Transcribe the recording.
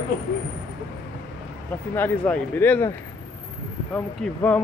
Pra finalizar aí, beleza? Vamos que vamos.